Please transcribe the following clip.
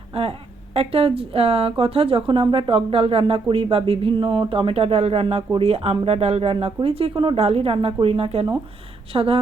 একটা কথা, যখন আমরা টক ডাল রান্না করি বা বিভিন্ন টমেটো ডাল রান্না করি, আমড়া ডাল রান্না করি, যে কোনো ডালই রান্না করি না কেন, সাধারণত।